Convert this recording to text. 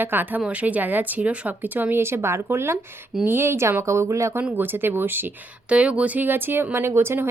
কাঁথা মশারি যা যা ছিল সব কিছু আমি এসে বার করলাম, নিয়ে এই জামা কাপড়গুলো এখন গোছাতে বসছি। তো এই গুছিয়ে গাছিয়ে মানে গোছানো।